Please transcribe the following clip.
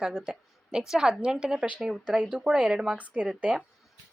Next 18ನೇ ಪ್ರಶ್ನೆಗೆ ಉತ್ತರ, ಇದು ಕೂಡ 2 ಮಾರ್ಕ್ಸ್ಗೆ ಇರುತ್ತೆ.